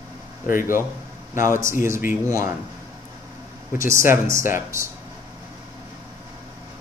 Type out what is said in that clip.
There you go. Now it's ESB1, which is 7 steps.